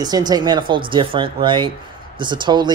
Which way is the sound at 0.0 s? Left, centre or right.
Centre.